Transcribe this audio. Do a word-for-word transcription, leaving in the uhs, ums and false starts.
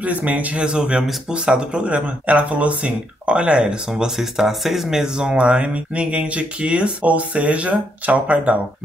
Simplesmente resolveu me expulsar do programa. Ela falou assim: olha, Elison, você está há seis meses online, ninguém te quis, ou seja, tchau, pardal.